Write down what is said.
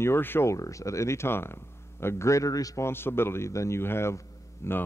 Your shoulders at any time a greater responsibility than you have now.